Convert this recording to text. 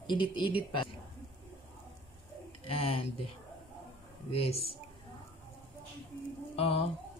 Edit-edit pa. And this. Oh.